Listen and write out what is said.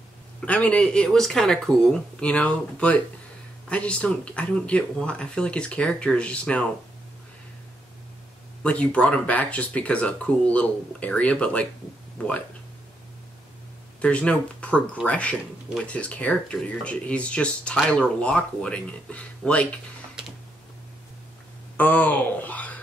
I mean, it was kind of cool, you know, but I don't get why. I feel like his character is just now, like, you brought him back just because of a cool little area, but, like, what? There's no progression with his character. He's just Tyler Lockwooding it. Like, oh.